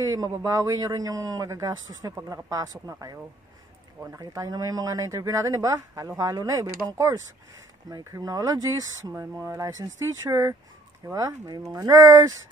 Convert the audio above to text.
Mababawi nyo rin yung magagastos nyo pag nakapasok na kayo. O, nakita nyo naman yung mga na-interview natin, di ba? Halo-halo na, iba-ibang course. May criminologist, may mga licensed teacher, di ba? May mga nurse.